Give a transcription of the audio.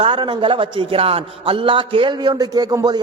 உதாரணங்களை வச்சிருக்கிறான். அல்லாஹ் கேள்வி ஒன்று கேட்கும் போது.